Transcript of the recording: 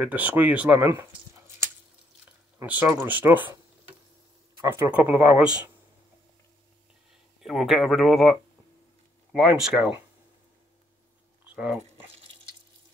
With the squeezed lemon and soda and stuff, after a couple of hours, it will get rid of all that lime scale. So.